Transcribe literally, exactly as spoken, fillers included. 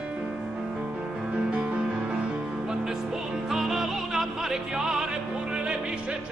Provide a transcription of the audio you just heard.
Quando spunta la luna a mare chiare, pure le pisce.